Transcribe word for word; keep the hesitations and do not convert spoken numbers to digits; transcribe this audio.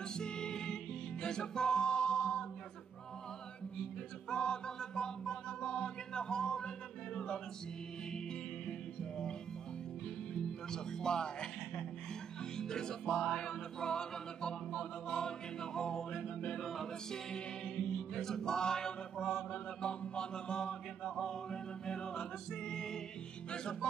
Sea. There's a frog, there's a frog, there's a frog on the bump on the log in the hole in the middle of the sea. There's a fly. There's a fly. There's a fly on the frog, on the bump, on the log, in the hole in the middle of the sea. There's a fly on the frog, on the bump, on the log, in the hole in the middle of the sea. There's a fly.